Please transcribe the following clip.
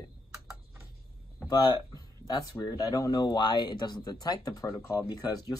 But that's weird. I don't know why it doesn't detect the protocol, because you'll